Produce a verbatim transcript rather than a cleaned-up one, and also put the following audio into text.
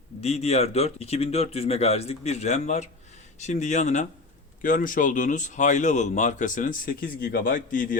D D R dört iki bin dört yüz megahertzlik bir RAM var. Şimdi yanına görmüş olduğunuz High Level markasının sekiz gigabayt D D R.